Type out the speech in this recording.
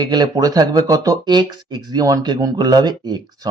গেলে পড়ে থাকবে কত? এক্স। এক্স দিয়ে ওয়ানকে গুণ করলে হবে এক্স।